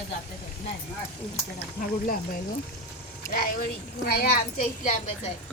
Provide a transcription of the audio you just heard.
हा कुठला आंबा आहे गं? रायवळी. आमच्या इथल्या आंब्याचा आहे.